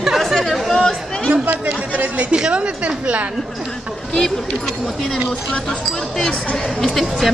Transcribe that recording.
Va a ser el postre. Un pastel de tres leches. Dije, ¿dónde está el flan? Aquí, por ejemplo, como tienen los platos fuertes, este se llama.